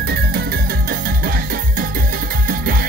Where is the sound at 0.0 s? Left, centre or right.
Right.